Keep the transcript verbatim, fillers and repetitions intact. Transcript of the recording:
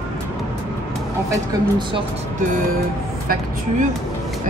En fait, comme une sorte de facture.